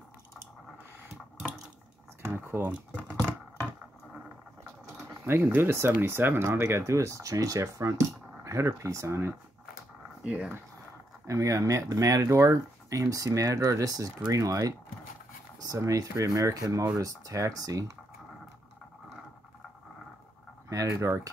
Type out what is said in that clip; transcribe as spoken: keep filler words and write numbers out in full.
It's kind of cool. They can do the seventy-seven. All they gotta do is change that front header piece on it. Yeah. And we got the Matador, A M C Matador. This is green light. seventy-three American Motors Taxi. Matador.